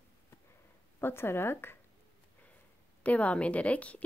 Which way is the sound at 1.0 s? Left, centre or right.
Left.